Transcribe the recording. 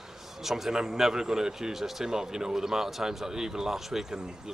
Something I'm never going to accuse this team of, you know, the amount of times that even last week and, you